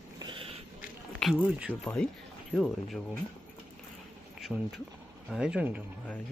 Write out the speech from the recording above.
কি হয়েছে ভাই, কি হয়েছে বোন? চন্টু, আয় চন্টু, আয়।